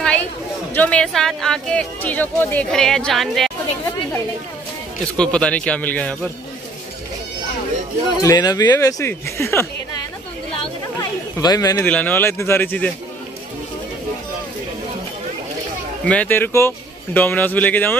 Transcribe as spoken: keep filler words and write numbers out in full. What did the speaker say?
भाई जो मेरे साथ आके चीजों को देख रहे हैं, जान रहे हैं। तो देखना पिघल गई। इसको पता नहीं क्या मिल गया यहाँ पर। लेना भी है वैसे। लेना है ना, तुम दिलाओगे ना भाई। भाई मैंने दिलाने वाला इतनी सारी चीजें। मैं तेरे को डोमिनोज भी लेके जाऊँ।